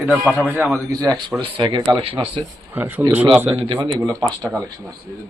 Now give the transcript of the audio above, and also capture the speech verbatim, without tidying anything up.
এটার পাশাপাশি আমাদের কিছু এক্সপোর্টের স্যাকের কালেকশন আছে। হ্যাঁ, সুন্দর সুন্দর। এগুলো আপনি নিতে পারেন। এগুলো পাঁচটা কালেকশন আছে। এই যে।